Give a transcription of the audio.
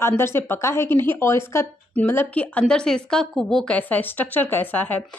अंदर से पका है कि नहीं, और इसका मतलब कि अंदर से इसका वो कैसा है, स्ट्रक्चर कैसा है।